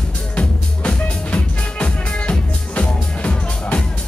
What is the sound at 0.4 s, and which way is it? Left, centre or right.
Music, left.